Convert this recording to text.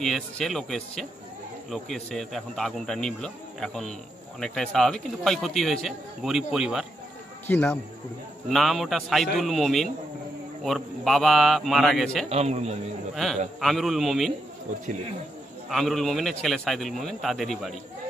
এসছে, লোক এসছে, লোক এসে তো এখন তো আগুনটা নিভলো, এখন অনেকটাই স্বাভাবিক, কিন্তু ক্ষয়ক্ষতি হয়েছে, গরিব পরিবার। কি নাম? নাম ওটা সাইদুল মমিন, ওর বাবা মারা গেছে। আমরুল মমিন। হ্যাঁ, আমিরুল মমিন, ওর ছেলে। আমিরুল মমিনের ছেলে সাইদুল মমিন, তাদেরই বাড়ি।